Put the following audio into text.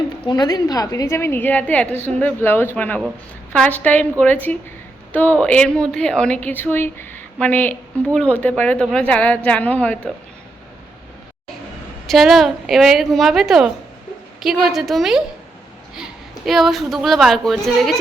কোনোদিন ভাবিনি যে আমি নিজের হাতে এত সুন্দর ব্লাউজ বানাবো। ফার্স্ট টাইম করেছি, তো এর মধ্যে অনেক কিছুই মানে ভুল হতে পারে, তোমরা যারা জানো হয়তো। চলো এবারে ঘুমাবে তো? কি করছো তুমি? এই আবার সুতোগুলো বার করছে, দেখেছি।